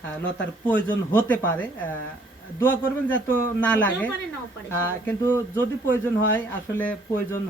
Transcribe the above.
লতার প্রয়োজন হতে পারে। দোয়া করবেন যাতে না লাগে, পারে নাও পারে। কিন্তু যদি প্রয়োজন হয়, আসলে প্রয়োজন।